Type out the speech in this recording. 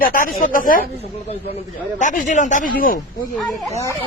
তাবিজ করতেছে, তাবিজ দিলাম, তাবিজ দিব।